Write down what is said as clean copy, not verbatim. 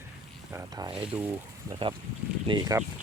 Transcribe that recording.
ถ่ายให้ดูนะครับ นี่ครับ